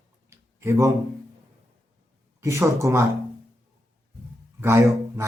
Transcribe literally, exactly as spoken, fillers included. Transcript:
এবং কিশোর কুমার গায়ক।